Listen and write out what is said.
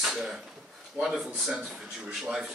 Wonderful Center for Jewish Life.